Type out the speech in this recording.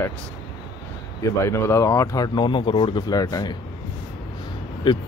ये भाई ने बताया 8-8, 9-9 करोड़ के फ्लैट हैं ये।